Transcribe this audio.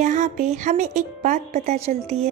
यहाँ पे हमें एक बात पता चलती है।